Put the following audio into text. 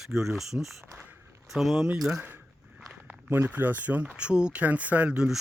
Görüyorsunuz. Tamamıyla manipülasyon. Çoğu kentsel dönüşüm.